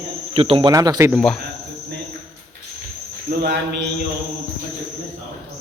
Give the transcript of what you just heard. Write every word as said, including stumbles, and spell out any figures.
จุดตรงบ่อน้ำศักดิ์สิทธิ์บ่ จุดนี้ เมื่อวานมีโยมมาจุดนี้สองคน